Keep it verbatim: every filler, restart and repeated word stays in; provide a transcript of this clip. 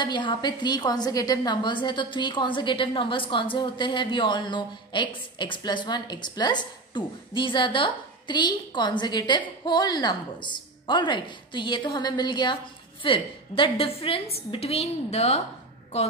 अब यहाँ पे three consecutive numbers है, तो three consecutive numbers कौन से होते हैं? We all know x, x plus one, x plus two. These are the three consecutive whole numbers. All right, तो ये तो हमें मिल गया। फिर the difference between the